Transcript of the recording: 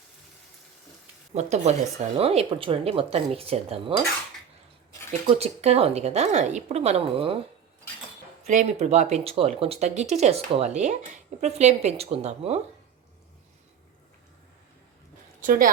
మొత్తం పోసేస్తున్నాను. ఇప్పుడు చూడండి, మొత్తాన్ని మిక్స్ చేద్దాము. ఎక్కువ చిక్కగా ఉంది కదా. ఇప్పుడు మనము ఫ్లేమ్ ఇప్పుడు బాగా పెంచుకోవాలి, కొంచెం తగ్గించి చేసుకోవాలి. ఇప్పుడు ఫ్లేమ్ పెంచుకుందాము. చూడండి.